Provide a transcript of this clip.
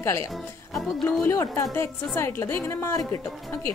കളയാം. അപ്പോൾ ഗ്ലൂവിൽ ഒട്ടാത്ത എക്സസ് ആയിട്ടുള്ളത് ഇങ്ങനെ മാറിക്കിട്ടും. ഓക്കെ.